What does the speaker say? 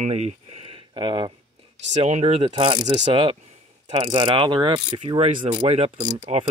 The cylinder that tightens this up, tightens that idler up, if you raise the weight up off of